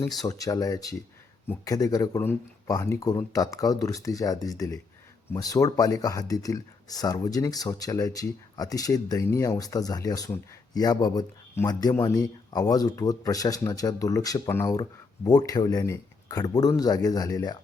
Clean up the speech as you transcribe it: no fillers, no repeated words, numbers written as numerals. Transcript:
शौचालयाची मुख्याधिकाऱ्याकडून पाहणी करून तात्काळ दुरुस्तीचे आदेश दिले. म्हसवड पालिका हद्दीतील सार्वजनिक शौचालयाची अतिशय दयनीय अवस्था झाली असून याबाबत माध्यमांनी आवाज उठवत प्रशासनाच्या दुर्लक्षपणावर बोट ठेवल्याने खडबडून जागे झालेल्या.